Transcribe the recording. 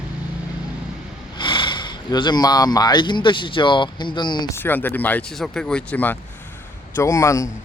요즘 많이 힘드시죠? 힘든 시간들이 많이 지속되고 있지만 조금만.